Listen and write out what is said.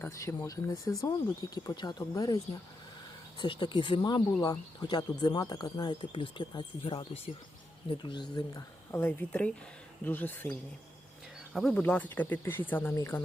Ще може не сезон, бо тільки початок березня. Все ж таки зима була, хоча тут зима така, знаєте, плюс 15 градусів, не дуже зимна, але вітри дуже сильні. А ви, будь ласка, підпишіться на мій канал.